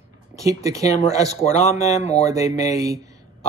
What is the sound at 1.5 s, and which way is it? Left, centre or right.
Speech, left.